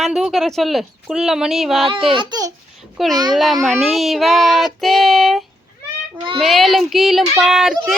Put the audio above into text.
நான் தூக்குற சொல்லு. குள்ளமணி வாத்து, குள்ளமணி வாத்து, மேலும் கீழும் பார்த்து.